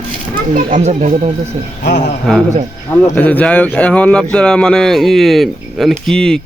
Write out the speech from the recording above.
আমজাদ ভাই কথা বলতেছে। হ্যাঁ। আচ্ছা, যাই হোক, এখন আপনারা মানে মানে কি।